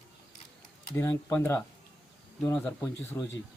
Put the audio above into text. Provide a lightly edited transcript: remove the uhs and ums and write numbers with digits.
दिनांक 15/2025 रोजी.